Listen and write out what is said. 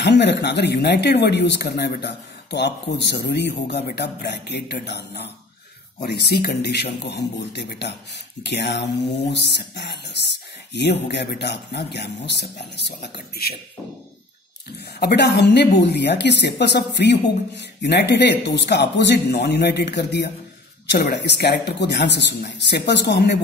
ध्यान में रखना, अगर United word use करना है बेटा तो आपको जरूरी होगा बेटा ब्रैकेट डालना, और इसी कंडीशन को हम बोलते बेटा गैमोसेपालस। ये हो गया बेटा अपना गैमोसेपालस वाला कंडीशन। अब बेटा हमने बोल दिया कि सेपल्स अब फ्री हो, यूनाइटेड है तो उसका अपोजिट नॉन यूनाइटेड कर दिया। चलो बेटा इस कैरेक्टर को ध्यान से सुनना है। सेपल्स को हमने